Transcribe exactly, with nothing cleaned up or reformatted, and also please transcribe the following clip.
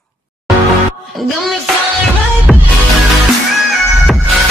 Got me falling right back.